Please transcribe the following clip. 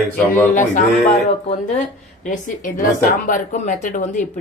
எல்லா சாம்பாருக்கும் இதே சாம்பாருக்கு வந்து எல்லா சாம்பாருக்கும் மெத்தட் வந்து இப்படி.